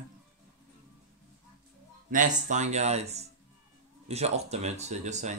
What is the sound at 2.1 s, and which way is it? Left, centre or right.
Speech, right.